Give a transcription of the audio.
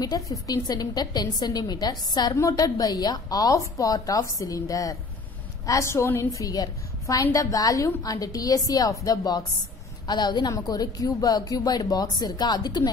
15 cm, 10 cm surmounted by a half part of cylinder as shown in figure. Find the volume and TSA of the box. அதாவது நமக்கு ஒரு cuboid box இருக்கு, அதுக்கு.